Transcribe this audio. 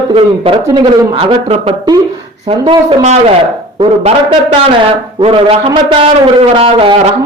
பிரச்சனைகளையும் அகற்றப்பட்டு சந்தோஷமாக ஒரு பரக்கத்தான ஒரு ரஹமத்தான உடையவராக.